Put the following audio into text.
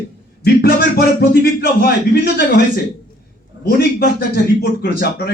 বিপ্লবের পরে প্রতি বিপ্লব হয়, বিভিন্ন জায়গায় হয়েছে। বণিক বার্তা একটা রিপোর্ট করেছে, আপনারা।